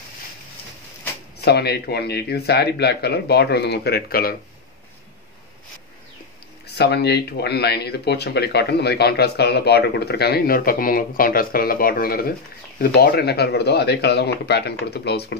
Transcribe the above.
7818. இது saree black colour, border வந்து உங்களுக்கு ரெட் கலர். 7819. இது போச்சம்பள்ளி காட்டன். இந்த மாதிரி கான்ட்ராஸ்ட் கலரில் பார்டர் கொடுத்துருக்காங்க. இன்னொரு பக்கமும் உங்களுக்கு கான்ட்ராஸ்ட் கலரில் பார்டர் வந்துருது. இது பார்டர் என்ன கலர் வருதோ அதே கலர் தான் உங்களுக்கு பேட்டர்ன் கொடுத்து ப்ளவுஸ் கொடுத்து.